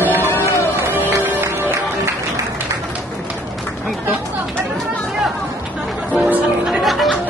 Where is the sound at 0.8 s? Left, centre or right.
Right.